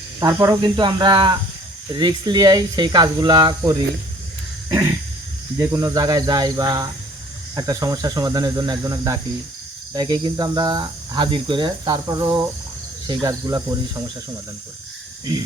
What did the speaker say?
তারপরেও কিন্তু আমরা রিস্ক নিয়েই সেই কাজগুলা করি। যে কোনো জায়গায় যাই বা একটা সমস্যা সমাধানের জন্য একজনকে ডাকি, ডেকে কিন্তু আমরা হাজির করে তারপরও সেই কাজগুলা করি, সমস্যার সমাধান করি।